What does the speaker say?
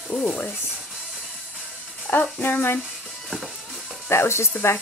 Ooh, what is... Oh, never mind. That was just the back.